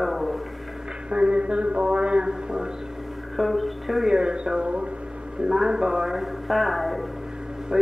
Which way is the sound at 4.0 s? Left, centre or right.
Right.